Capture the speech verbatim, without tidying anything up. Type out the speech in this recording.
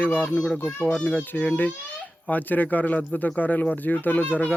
వారిని కూడా గొప్పవారినిగా చేయండి. ఆశ్చర్యకార్యాలు, అద్భుత కార్యాలు వారి జీవితంలో జరగాలి.